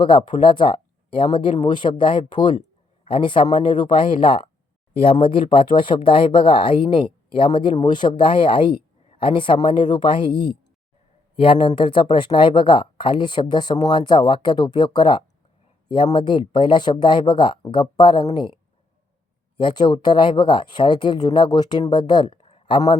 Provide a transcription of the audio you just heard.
बघा, फुलाचा. यामधील मूळ शब्द आहे फूल आणि सामान्य रूप आहे ला. यामधील पाचवा शब्द आहे बघा, आईने. यामधील मूळ शब्द आहे आई आणि सामान्य रूप आहे ई. यानंतरचा प्रश्न आहे बघा, खालील शब्दसमूहांचा वाक्यात उपयोग करा. यामधील पहिला शब्द आहे बघा, गप्पा रंगणे. याचे उत्तर आहे बघा, शाळेतील जुन्या गोष्टींबद्दल आम्हा.